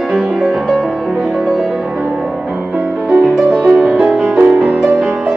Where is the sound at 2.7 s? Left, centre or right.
Centre.